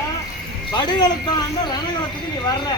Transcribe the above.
படுகளத்தாண்ட ரணகளத்துக்கு நீ வர்ற.